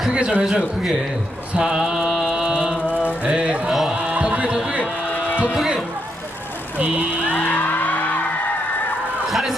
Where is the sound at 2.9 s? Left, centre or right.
Left.